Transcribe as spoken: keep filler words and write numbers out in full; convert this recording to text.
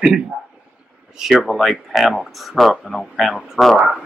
A Chevrolet panel truck, an old panel truck.